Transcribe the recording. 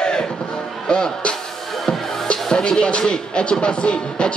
É tipo assim, é tipo assim, é.